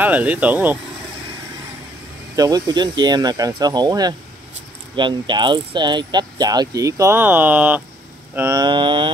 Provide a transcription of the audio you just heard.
Là lý tưởng luôn cho quý cô chú anh chị em là cần sở hữu ha. Gần chợ, cách chợ chỉ có.